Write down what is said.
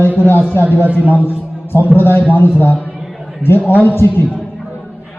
করে আসছে আদিবাসী মানুষ সম্প্রদায়ের মানুষরা, যে অলচিকি।